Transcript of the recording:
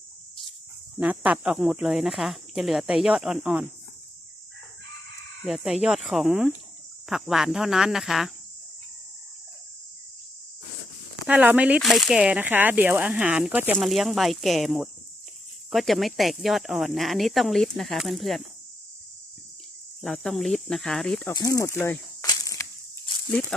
นะตัดออกหมดเลยนะคะ จะเหลือแต่ยอดอ่อนๆ เหลือแต่ยอดของ ผักหวานเท่านั้นนะคะ ถ้าเราไม่ริดใบแก่นะคะ เดี๋ยวอาหารก็จะมาเลี้ยงใบแก่หมด ก็จะไม่แตกยอดอ่อนนะ อันนี้ต้องริดนะคะ เพื่อนๆ เราต้องริดนะคะริดออกให้หมดเลย ริด